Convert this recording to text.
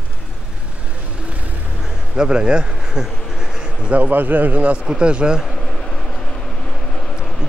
Dobre, nie? Zauważyłem, że na skuterze.